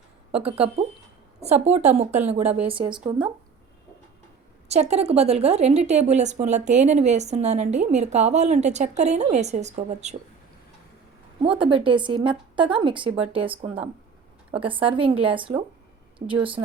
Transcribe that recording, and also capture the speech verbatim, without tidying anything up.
ఒక కప్పు సపోటా ముక్కలను కూడా వేసేసుకుందాం. చక్కెరకు బదులుగా రెండు టేబుల్ స్పూన్ల తేనెను వేస్తున్నానండి. మీరు కావాలంటే చక్కెరైనా వేసేసుకోవచ్చు. మూత పెట్టేసి మెత్తగా మిక్సీ పట్టేసుకుందాం. ఒక సర్వింగ్ గ్లాస్లో జ్యూస్ను.